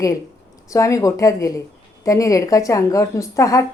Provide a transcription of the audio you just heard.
स्वामी गोठ्यात गेले. त्यांनी रेडकाच्या अंगावर नुसता हात.